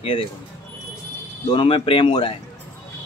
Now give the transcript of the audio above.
ये देखो दोनों में प्रेम हो रहा है।